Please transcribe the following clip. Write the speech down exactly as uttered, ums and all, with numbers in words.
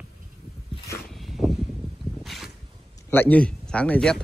Lạnh nhỉ, sáng nay rét.